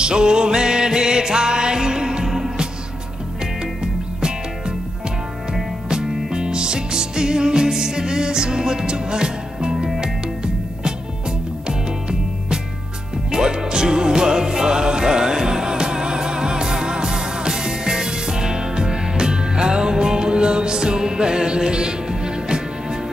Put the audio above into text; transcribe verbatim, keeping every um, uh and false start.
So many times, sixteen new cities, and what do I? What do I find? I want love so badly.